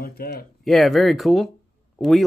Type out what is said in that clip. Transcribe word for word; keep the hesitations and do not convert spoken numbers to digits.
Like that. Yeah, very cool. We